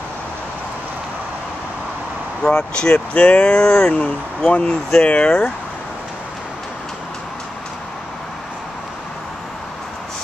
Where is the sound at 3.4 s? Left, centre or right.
Centre.